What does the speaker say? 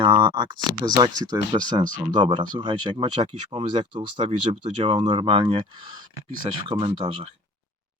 Akcji bez akcji to jest bez sensu. Dobra, słuchajcie, jak macie jakiś pomysł, jak to ustawić, żeby to działało normalnie, pisać w komentarzach.